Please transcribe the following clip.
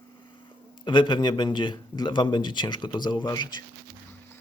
Wy pewnie wam będzie ciężko to zauważyć.